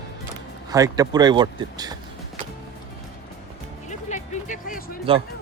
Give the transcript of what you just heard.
হাইকটা পুরাই worth it. যাও।